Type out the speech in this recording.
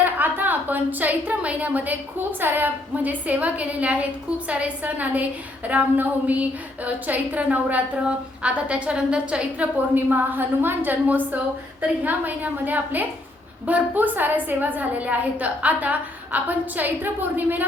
तर आता आपण चैत्र महिन्यामध्ये खूप साऱ्या म्हणजे सेवा केलेल्या आहेत, खूप सारे सण आले, रामनवमी, चैत्र नवरात्र, आता त्याच्यानंतर चैत्र पौर्णिमा, हनुमान जन्मोत्सव. तर ह्या महिन्यामध्ये आपले भरपूर साऱ्या सेवा झालेल्या आहेत. आता आपण चैत्र पौर्णिमेला.